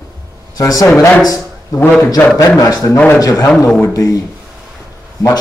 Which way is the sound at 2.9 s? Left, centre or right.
Left.